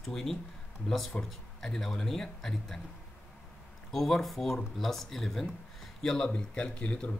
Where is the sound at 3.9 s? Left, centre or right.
Centre; by 7.1 s left.